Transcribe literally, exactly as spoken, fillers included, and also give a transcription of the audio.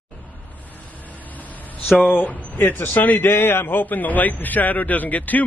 So it's a sunny day. I'm hoping the light and shadow doesn't get too